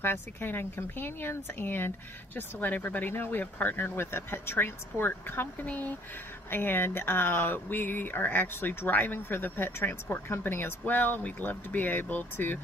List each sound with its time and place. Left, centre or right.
0.0 s speech: left